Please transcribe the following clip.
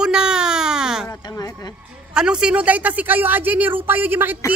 Na. Anong sino dayta sikayo, aji ni rupayo di makikita?